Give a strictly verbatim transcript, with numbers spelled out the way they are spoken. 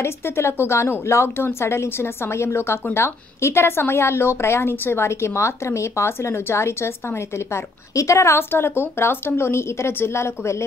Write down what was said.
పరిస్థితులకు గాను లాక్డౌన్ సడలించిన సమయంలో కాకుండా ఇతర సమయాల్లో ప్రయాణించే వారికి మాత్రమే పాసులను జారీ చేస్తామని తెలిపారు. ఇతర రాష్ట్రాలకు, రాష్ట్రంలోని ఇతర జిల్లాలకు వెళ్లే